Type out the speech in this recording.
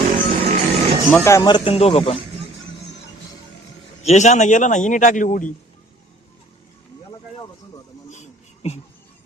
मग काय मरते दोघं पण. हे शान गेलं ना, हिने टाकली उडी. याला काय एवढा होता मला.